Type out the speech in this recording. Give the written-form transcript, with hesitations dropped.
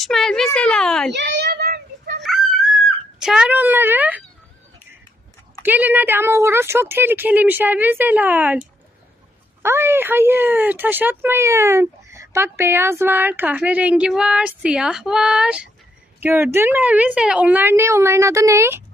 Elvin Zelal. Çağır onları. Gelin hadi ama o horoz çok tehlikeliymiş Elvin Zelal. Ay hayır, taş atmayın. Bak beyaz var, kahverengi var, siyah var. Gördün mü Elvin Zelal? Onlar ne? Onların adı ne?